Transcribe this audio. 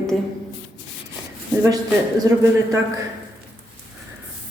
Ось бачите, зробили так.